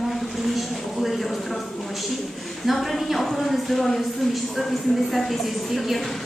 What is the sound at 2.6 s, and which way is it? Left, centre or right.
A woman's voice, centre.